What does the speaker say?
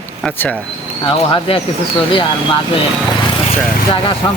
আচ্ছা। ওহা দিয়ে কিছু চলি আর মাঝে আচ্ছা। জায়গা।